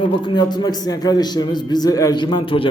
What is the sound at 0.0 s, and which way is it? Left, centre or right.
A man's voice, centre.